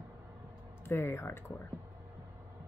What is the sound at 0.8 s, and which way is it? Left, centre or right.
Speech, left.